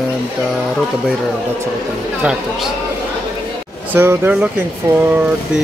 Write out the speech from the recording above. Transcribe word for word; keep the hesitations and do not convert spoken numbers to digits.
And uh, rotavator, that sort of thing, tractors. So they're looking for the